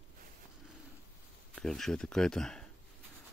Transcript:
Короче, это какая-то.